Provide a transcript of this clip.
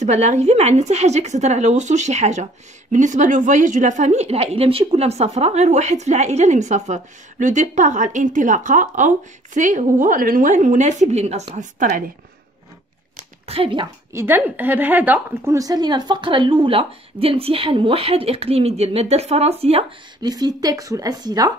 بالنسبة l'arrivée ما عندنا حتى حاجة كتهضر على وصول شي حاجة. بالنسبة le voyage de la famille، العائلة ماشي كلها مسافرة، غير واحد في العائلة اللي مسافر. Le départ الانطلاقة، او c'est هو العنوان المناسب للنص، غنسطر عليه. Très bien. إذا بهذا نكونوا سالينا الفقرة الأولى ديال الامتحان الموحد الإقليمي ديال المادة الفرنسية اللي فيه ال texte والأسئلة.